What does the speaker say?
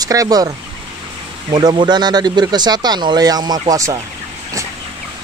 Subscriber. Mudah-mudahan Anda diberi kesehatan oleh Yang Maha Kuasa.